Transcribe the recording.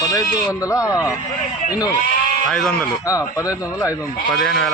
1500 200. 500. 1500 500. 15,000.